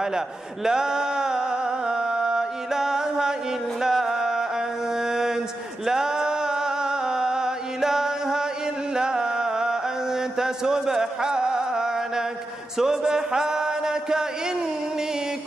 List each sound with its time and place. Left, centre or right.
0.7 s music: centre
5.0 s mantra: centre
5.9 s a sound: centre
12.7 s music: centre